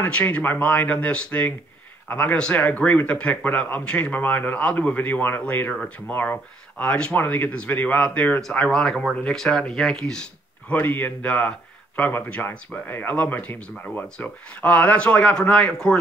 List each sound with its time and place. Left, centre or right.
0.0 s speech: centre
10.7 s speech: left